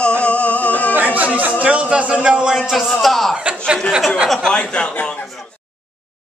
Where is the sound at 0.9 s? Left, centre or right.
Right.